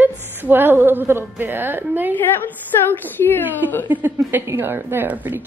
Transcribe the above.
Swell a little bit, and that one's so cute. They are pretty